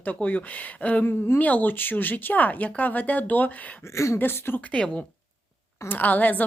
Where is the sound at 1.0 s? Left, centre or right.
Left.